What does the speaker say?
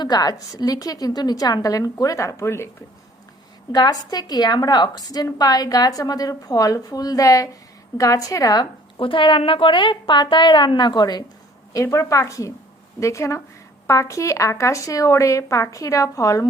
গাছ লিখে কিন্তু নিচে আন্ডারলাইন করে তারপরে লিখবে। গাছ থেকে আমরা অক্সিজেন পাই, গাছ আমাদের ফল ফুল দেয়। গাছেরা কোথায় রান্না করে? পাতায় রান্না করে। এরপর পাখি দেখে নাও, পাখি আকাশে ওড়ে, পাখিরা ফল।